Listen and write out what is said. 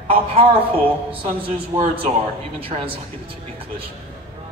How powerful Sun Tzu's words are, even translated to English.